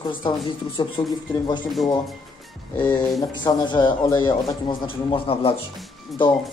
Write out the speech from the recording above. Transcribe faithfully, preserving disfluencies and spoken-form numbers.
Korzystałem z instrukcji obsługi, w którym właśnie było yy, napisane, że oleje o takim oznaczeniu można wlać do.